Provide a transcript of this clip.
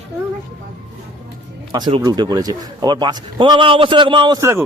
বাঁশের উপরে উঠে পড়েছে আবার বাঁশ। ও মা, অবস্থা দেখো, মা অবস্থা দেখো।